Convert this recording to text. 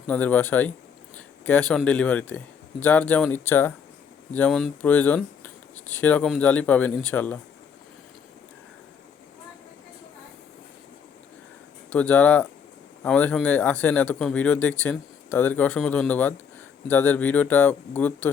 আপনাদের বাসায় cash on ডেলিভারিতে। যার যেমন ইচ্ছা, যেমন প্রয়োজন, সেরকম জালই পাবেন ইনশাল্লাহ। তো যারা আমাদের সঙ্গে আছেন, এতক্ষণ ভিডিও দেখছেন, তাদেরকে অসংখ্য ধন্যবাদ। যাদের ভিডিওটা গুরুত্ব।